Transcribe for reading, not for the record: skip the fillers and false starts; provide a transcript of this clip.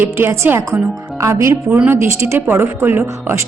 লেপ্টে আছে এখনও। আবির পূর্ণ দৃষ্টিতে পরখ করল।